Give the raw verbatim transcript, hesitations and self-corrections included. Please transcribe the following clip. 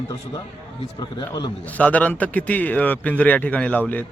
नंतर सुद्धा हीच प्रक्रिया अवलंबली जाणार. साधारणतः किती अ, पिंजरे या ठिकाणी लावले?